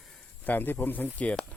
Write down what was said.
ตามที่ผมสังเกต